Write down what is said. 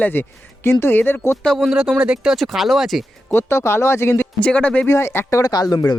আছে, কিন্তু এদের কোথাও বন্ধুরা তোমরা দেখতে পাচ্ছ কালো আছে, কোথাও কালো আছে, কিন্তু যে কটা বেবি হয় একটা করে কালদম বেরোবে।